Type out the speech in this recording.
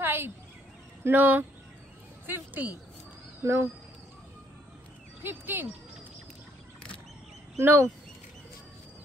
5. No. 50. No. 15. No.